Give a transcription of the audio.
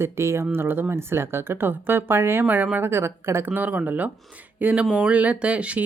Set ചെയ്യാം എന്നുള്ളത് മനസ്സിലാക്കുക കേട്ടോ. ഇപ്പോൾ പഴയ മഴ കിടക്കുന്നവർക്കുണ്ടല്ലോ, ഇതിന്റെ മുകളിലത്തെ.